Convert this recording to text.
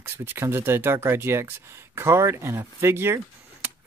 Which comes with the Darkrai GX card and a figure.